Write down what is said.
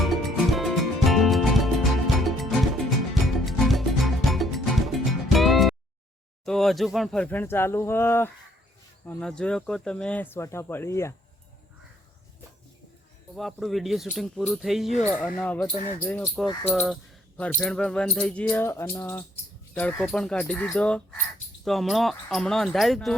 તો હજુ પણ ફરફેણ ચાલુ હ અને જોયો કો તમે સોઠા પડી ગયા. હવે આપણું વિડીયો શૂટિંગ પૂરું થઈ ગયું અને હવે તમે જોઈ શકો કે ફરફેણ પણ બંધ થઈ ગઈ અને તડકો પણ કાઢી દીધો. તો હમણાં હમણાં અંધાર્યું હતું.